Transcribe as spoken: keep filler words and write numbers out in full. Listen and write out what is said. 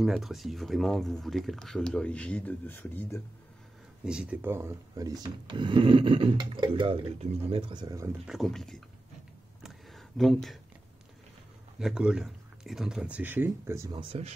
Si vraiment vous voulez quelque chose de rigide, de solide, n'hésitez pas, hein, allez-y. De là, de deux millimètres, ça va être un peu plus compliqué. Donc, la colle est en train de sécher, quasiment sèche.